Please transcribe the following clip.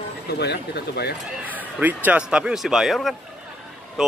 Coba ya, kita coba ya. Recharge, tapi mesti bayar kan? Tuh.